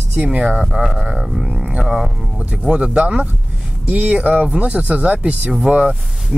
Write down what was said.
Системе ввода данных и вносится запись в